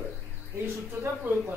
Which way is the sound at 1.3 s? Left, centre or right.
Right.